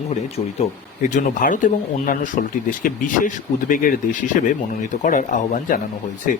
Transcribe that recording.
লঙ্ঘনে জড়িত। এর জন্য ভারত এবং অন্যান্য 16টি দেশকে বিশেষ উদ্বেগের দেশ হিসেবে মনোনীত করার আহ্বান জানানো হয়েছে।